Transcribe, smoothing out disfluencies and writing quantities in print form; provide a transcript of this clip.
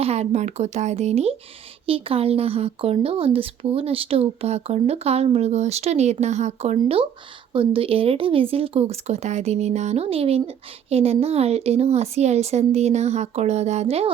Add ಮಾಡ್ಕೋತಾ ಇದ್ದೀನಿ. ಈ ಕಾಳನ್ನ ಹಾಕ್ಕೊಂಡು ಒಂದು ಸ್ಪೂನಷ್ಟು ಉಪ್ಪು ಹಾಕ್ಕೊಂಡು ಕಾಳು ಮುಳುಗುವಷ್ಟು ನೀರನ್ನ ಹಾಕ್ಕೊಂಡು ಒಂದು 2 ವಿಸಿಲ್ ಕೂಗಿಸ್ಕೊತಾ ಇದ್ದೀನಿ ನಾನು. ನೀವೇನು ಏನನ್ನ ಏನು ಹಸಿ ಅಲಸಂದಿನ ಹಾಕ್ಕೊಳ್ಳೋದಾದರೆ.